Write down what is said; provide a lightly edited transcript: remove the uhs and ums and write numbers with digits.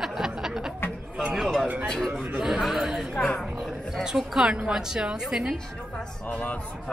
Tanıyorlar bizi burada. Çok karnım aç ya. Senin? Vallahi süper.